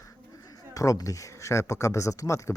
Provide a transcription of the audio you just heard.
Пробний. Ще поки без автоматики.